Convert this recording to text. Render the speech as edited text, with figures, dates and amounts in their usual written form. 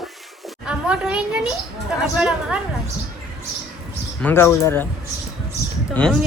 આ મોટું લઈને નહીં, તમે ગળામાં સારું લાગે. મંગાવું તારે? હે?